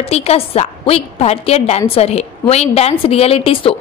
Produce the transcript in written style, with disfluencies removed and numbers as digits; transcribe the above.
वर्तिका शाह वो एक भारतीय डांसर है। वहीं dance reality show.